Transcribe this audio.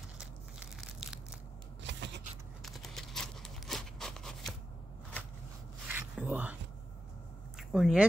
Und jetzt.